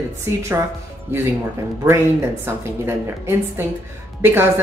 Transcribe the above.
Etc., using more their brain than something than their instinct, because